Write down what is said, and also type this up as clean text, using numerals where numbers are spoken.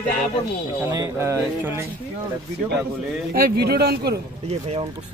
এখানে অ্যাকচুয়ালি এই ভিডিওটা অন করো।